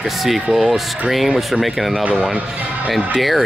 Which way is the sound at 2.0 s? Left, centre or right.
Right.